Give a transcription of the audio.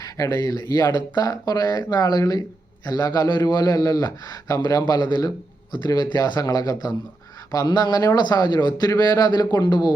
ഇടയിൽ ഈ അടുത്ത കുറേ നാളുകൾ എല്ലാ കാലവും ഒരുപോലെ അല്ലല്ലോ, തമ്പുരാൻ പലതിലും ഒത്തിരി വ്യത്യാസങ്ങളൊക്കെ തന്നു. അപ്പം അന്ന് അങ്ങനെയുള്ള സാഹചര്യം ഒത്തിരി പേര് അതിൽ കൊണ്ടുപോകും.